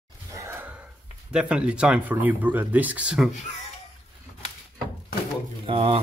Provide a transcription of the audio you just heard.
Definitely time for new discs.